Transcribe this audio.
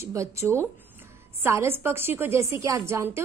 बच्चों, सारस पक्षी को जैसे कि आप जानते हो।